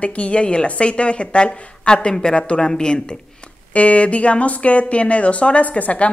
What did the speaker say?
Mantequilla y el aceite vegetal a temperatura ambiente. Digamos que tiene 2 horas que sacamos.